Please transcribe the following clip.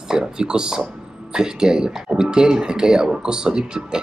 في قصة، في حكاية، وبالتالي الحكاية أو القصة دي بتبقى.